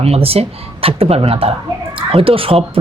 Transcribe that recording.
বাংলাদেশে থাকতে পারবে না তারা। হয়তো সব।